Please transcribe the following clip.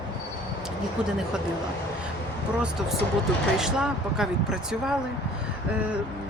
Нікуди не ходила. Просто в суботу прийшла, поки відпрацювали.